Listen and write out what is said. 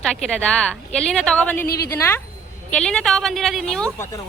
ಹಾಕಿರೋದಾ? ಎಲ್ಲಿಂದ ತಗೊಬಂದಿ ನೀವು ಇದನ್ನ? ಎಲ್ಲಿಂದ ತಗೊಬಂದಿರೋದು ನೀವು?